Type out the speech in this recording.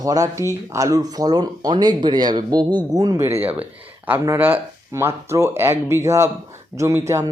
ভরাটি আলুর ফলন অনেক বেড়ে যাবে, বহু গুণ বেড়ে যাবে। আপনারা মাত্র 1 বিঘা জমিতে।